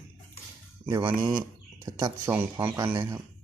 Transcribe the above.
เดี๋ยววันนี้จะจัดส่งพร้อมกันเลยครับ